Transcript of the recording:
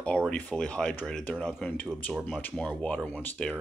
Already fully hydrated. They're not going to absorb much more water once they're